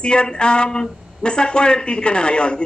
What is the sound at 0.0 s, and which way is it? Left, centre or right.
Speech, left.